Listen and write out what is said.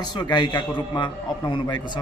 पार्श्व गायिकाको रूपमा अपनाउनु भएको छ।